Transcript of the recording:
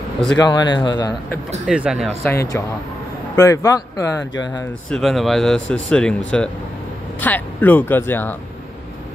我是高虹安联合长，113年3月9号，瑞芳9点34分的班车是405次太鲁阁自强号。